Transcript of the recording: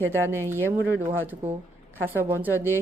제단에 예물을 놓아두고 가서 먼저 네.